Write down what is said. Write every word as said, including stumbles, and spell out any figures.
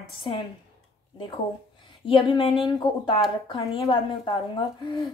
हैं। देखो ये अभी मैंने इनको उतार रखा नहीं है, बाद में उतारूंगा।